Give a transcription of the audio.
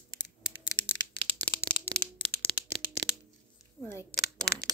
Or like that.